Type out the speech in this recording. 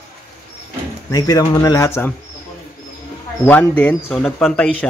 Nahigpitan mo muna lahat, Sam. 1 din. So, nagpantay siya.